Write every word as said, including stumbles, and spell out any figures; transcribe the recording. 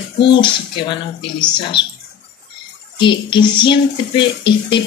Recursos que van a utilizar, que, que siempre esté.